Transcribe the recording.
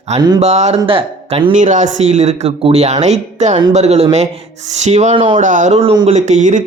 அன்பார்ந்த கன்னிராசியில் இருக்கக்கூடிய அனைத்து அன்பர்களுமே சிவனோட அருள் உங்களுக்கு.